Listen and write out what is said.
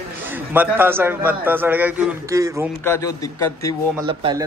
मत्था सड़ गया कि उनकी रूम का जो दिक्कत थी वो मतलब पहले।